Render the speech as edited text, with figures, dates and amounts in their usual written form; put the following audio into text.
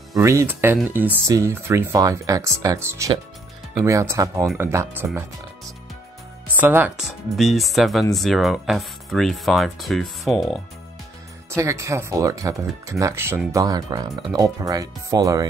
Read NEC35XX chip and we are tap on adapter method. Select D70F3524. Take a careful look at the connection diagram and operate following.